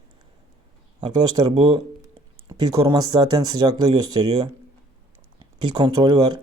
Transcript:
Arkadaşlar, bu pil koruması zaten sıcaklığı gösteriyor. Pil kontrolü var.